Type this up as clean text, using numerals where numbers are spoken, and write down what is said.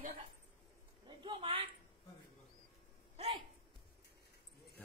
Lên chuông mà. Đây.